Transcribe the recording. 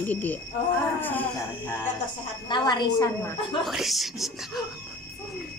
Di dieu. Warisan mah. Warisan.